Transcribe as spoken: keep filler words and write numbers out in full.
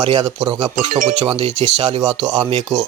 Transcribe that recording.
మర్యాదపూర్వకంగా పుష్పగుచ్చం అందజేసి శాలువాతో ఆమెకు.